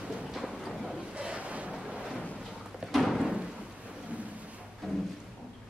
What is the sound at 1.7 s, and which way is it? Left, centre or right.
Waves, centre.